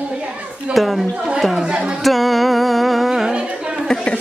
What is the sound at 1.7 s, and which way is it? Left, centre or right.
Speech, centre.